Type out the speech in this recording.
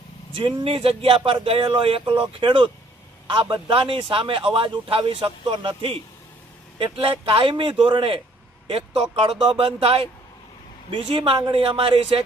જીનની જગ્યા પર ગયેલો એકલો ખેડૂત આ બધાની સામે અવાજ ઉઠાવી શકતો નથી. એટલે કાયમી ધોરણે એક તો કડદો બંધ થાય. બીજી માંગણી અમારી છે.